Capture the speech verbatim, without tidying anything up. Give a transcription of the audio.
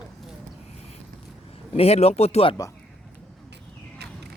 นี่เฮ็ดหลวงปู่ทวดบ่?